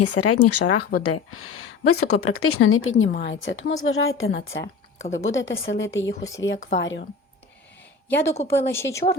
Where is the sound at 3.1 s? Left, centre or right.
Left.